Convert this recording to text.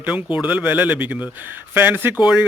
ഏറ്റവും കൂടുതൽ വില ലഭിക്കുന്നത്. ഫാൻസി കോഴി.